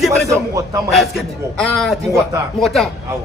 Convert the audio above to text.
Ma se mɔgɔ 10 ma, ne t'i bugɔ. Ah, tu vois. Mɔgɔ 10. Mɔgɔ 10. Awɔ.